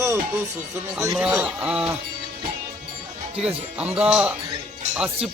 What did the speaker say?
আমরা ঠিক আছে, আমরা আসছি।